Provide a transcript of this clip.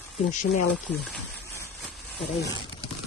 Tem um chinelo aqui. Peraí.